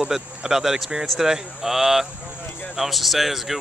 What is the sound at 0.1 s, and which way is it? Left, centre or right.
Speech, centre.